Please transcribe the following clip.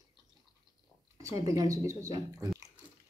Sempre grande soddisfazione.